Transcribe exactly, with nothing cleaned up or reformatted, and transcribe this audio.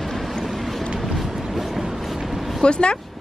Вкусно?